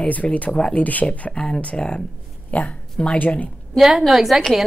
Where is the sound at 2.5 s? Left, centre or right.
Left.